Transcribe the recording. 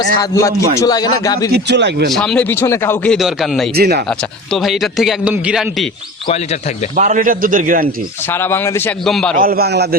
সাত মাত কিচ্ছু লাগে না, গাভীর কিচ্ছু লাগবে না, সামনে পিছনে কাউকেই দরকার নাই। জি না। আচ্ছা, তো ভাই এটার থেকে একদম গ্যারান্টি কয় লিটার থাকবে? 12 লিটার দুধের গ্যারান্টি, সারা বাংলাদেশে একদম 12। অল বাংলাদেশ।